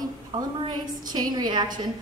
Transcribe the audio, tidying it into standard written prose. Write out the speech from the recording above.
Polymerase chain reaction.